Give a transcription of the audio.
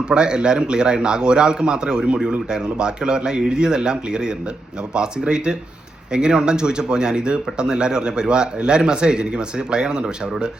ഉൾപ്പെടെ എല്ലാവരും ക്ലിയർ ആയിട്ടുണ്ട്. ആകെ ഒരാൾക്ക് മാത്രമേ ഒരു മൊഡ്യൂൾ കിട്ടായിരുന്നുള്ളൂ. ബാക്കിയുള്ളവരെല്ലാം എഴുതിയതെല്ലാം ക്ലിയർ ചെയ്തിട്ടുണ്ട്. അപ്പോൾ പാസിംഗ് റേറ്റ് എങ്ങനെയുണ്ടെന്ന് ചോദിച്ചപ്പോൾ ഞാനിത് പെട്ടെന്ന് എല്ലാവരും പറഞ്ഞപ്പോൾ എല്ലാവരും മെസ്സേജ്, എനിക്ക് മെസ്സേജ് പ്ലേ ചെയ്യണമെന്നുണ്ട്. പക്ഷേ അവരോട്